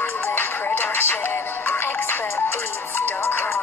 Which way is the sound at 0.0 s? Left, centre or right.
Left.